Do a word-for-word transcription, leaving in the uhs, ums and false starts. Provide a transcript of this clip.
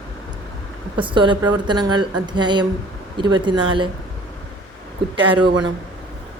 അപ്പസ്തോല പ്രവർത്തനങ്ങൾ അധ്യായം ഇരുപത്തിനാല്. കുറ്റാരോപണം.